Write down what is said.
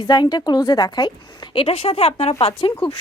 ডিজাইনটা ক্লোজে দেখাই। এটার সাথে আপনারা পাচ্ছেন খুব।